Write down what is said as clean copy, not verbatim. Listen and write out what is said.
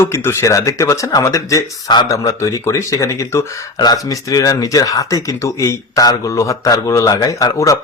কিন্তু সেরা। দেখতে পাচ্ছেন আমাদের যে ছাদ আমরা তৈরি করি সেখানে কিন্তু রাজমিস্ত্রিরা নিজের হাতে কিন্তু এই তারগুলো, লোহার তারগুলো লাগায়, আর ওরা।